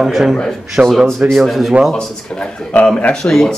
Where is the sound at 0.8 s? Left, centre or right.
Right.